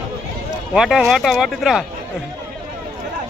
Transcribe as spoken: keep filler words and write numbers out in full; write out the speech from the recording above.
What what what ಇದ್ರ.